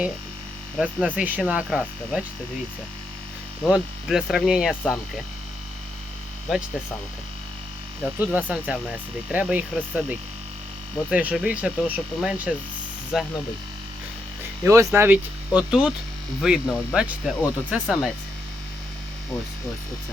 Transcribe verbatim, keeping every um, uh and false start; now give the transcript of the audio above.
Раз- насыщена окраска, бачите, дивіться. Ну от для сравнения самки. Бачите, самки. А тут два самця в мене сидить. Треба їх розсадити. Бо це що більше, то що поменше, загнобить. І ось навіть отут видно, от бачите, от оце самець. Ось, ось, оце.